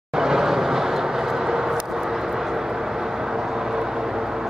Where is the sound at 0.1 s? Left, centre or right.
Centre.